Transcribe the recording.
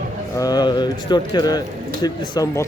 3-4 kere Tiflis'ten.